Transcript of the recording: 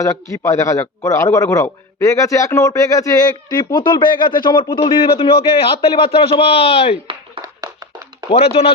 যাক কি পায়, দেখা যাক। করে আরো করে ঘোরাও। পেয়ে গেছে 1 নম্বর, পেয়ে গেছে একটি পুতুল, পেয়ে গেছে সমর পুতুল দিয়ে দিবে তুমি ওকে। হাততালি বাচ্চারা সবাই। পরের জন।